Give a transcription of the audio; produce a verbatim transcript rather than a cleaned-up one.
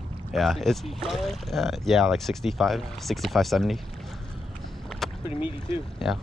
Yeah, it's uh, yeah, like sixty-five, sixty-five, seventy. Pretty meaty too. Yeah.